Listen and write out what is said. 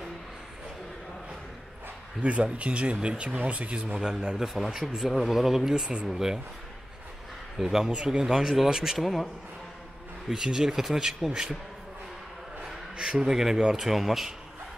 Güzel ikinci elde 2018 modellerde falan çok güzel arabalar alabiliyorsunuz burada ya. Ben Volkswagen'e daha önce dolaşmıştım ama bu ikinci el katına çıkmamıştım. Şurada gene bir Arteon var.